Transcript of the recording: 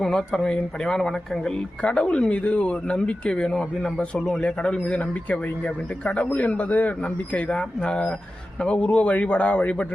வினோத் பரமையின் பணிவான வணக்கங்கள். கடவுள் மீது ஒரு நம்பிக்கை வேணும் அப்படின்னு நம்ம சொல்லுவோம் இல்லையா? கடவுள் மீது நம்பிக்கை வைங்க அப்படின்ட்டு. கடவுள் என்பது நம்பிக்கை தான். நம்ம உருவ வழிபாடாக வழிபட்டு.